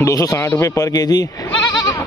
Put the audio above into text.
260 रुपये पर केजी।